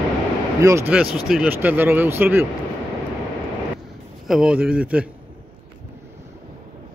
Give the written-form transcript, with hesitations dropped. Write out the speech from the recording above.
Još dve su stigle Štedlerove u Srbiju. Evo ovde vidite.